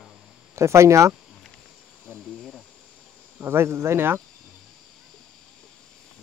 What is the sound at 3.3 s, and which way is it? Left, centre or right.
Speech, right.